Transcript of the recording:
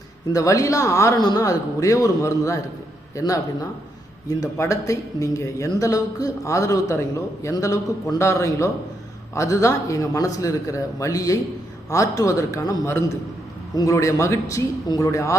இந்த வலியெல்லாம் ஆறணும்னா அதுக்கு ஒரே ஒரு மருந்து தான் இருக்குது. என்ன அப்படின்னா, இந்த படத்தை நீங்கள் எந்த அளவுக்கு ஆதரவு தரீங்களோ, எந்த அளவுக்கு கொண்டாடுறீங்களோ, அதுதான் எங்கள் மனசில் இருக்கிற வலியை ஆற்றுவதற்கான மருந்து. உங்களுடைய மகிழ்ச்சி, உங்களுடைய.